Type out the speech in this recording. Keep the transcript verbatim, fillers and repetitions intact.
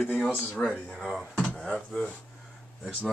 Everything else is ready, you know. I have the Xbox.